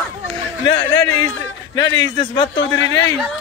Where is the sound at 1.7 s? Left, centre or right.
Centre.